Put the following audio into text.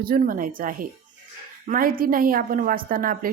म्हणायचं आहे. माहिती नाही, आपण वाचताना आपले.